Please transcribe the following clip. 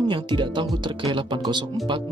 Yang tidak tahu terkait 804.